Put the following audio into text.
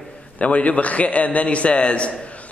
Then what do you do? And then he says,